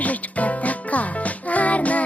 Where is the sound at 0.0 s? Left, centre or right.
Left.